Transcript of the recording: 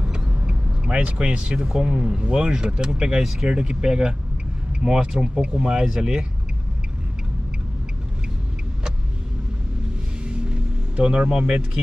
Mais conhecido como o Anjo. Até vou pegar a esquerda que pega, mostra um pouco mais ali. Então normalmente quem